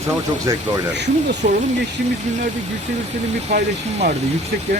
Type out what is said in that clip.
Ama çok zevkle oynarım. Şunu da soralım. Geçtiğimiz günlerde Gülse Birsel'in bir paylaşım vardı. Yüksek gelen